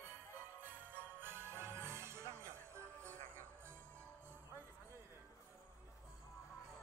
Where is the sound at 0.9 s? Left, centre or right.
Right.